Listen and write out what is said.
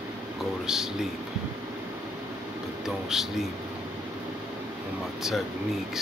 Go to sleep, but don't sleep on my techniques.